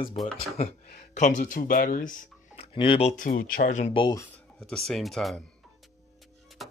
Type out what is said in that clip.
But comes with two batteries, and you're able to charge them both at the same time.